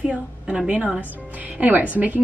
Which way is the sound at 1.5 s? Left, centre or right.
Right.